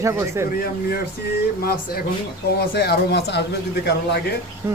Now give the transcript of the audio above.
Aquarium নিয়ে আসছি, মাছ এখন কম আছে, আরো মাছ আসবে যদি কারো লাগে।